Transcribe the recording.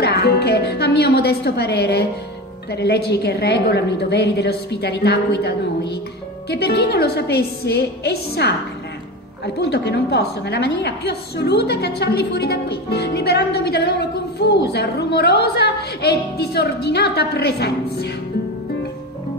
Anche, a mio modesto parere, per le leggi che regolano i doveri dell'ospitalità qui da noi, che per chi non lo sapesse è sacra, al punto che non posso nella maniera più assoluta cacciarli fuori da qui, liberandomi dalla loro confusa, rumorosa e disordinata presenza.